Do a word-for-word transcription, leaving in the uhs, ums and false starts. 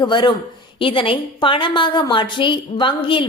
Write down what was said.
வரும். இதனை பணமாக மாற்றி வங்கியில்.